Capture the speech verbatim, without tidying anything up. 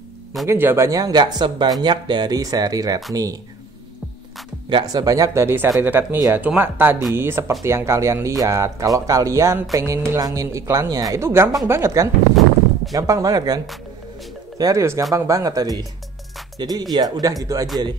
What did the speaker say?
Mungkin jawabannya nggak sebanyak dari seri Redmi. Nggak sebanyak dari seri Redmi ya. Cuma tadi seperti yang kalian lihat, kalau kalian pengen ngilangin iklannya, itu gampang banget kan? Gampang banget kan? Serius, gampang banget tadi. Jadi ya udah gitu aja deh.